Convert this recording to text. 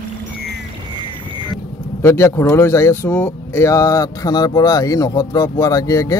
তো এতিয়া ঘৰলৈ যাই আছোঁ। এয়া থানাৰ পৰা আহি নক্ষত্ৰ পোৱাৰ আগে আগে।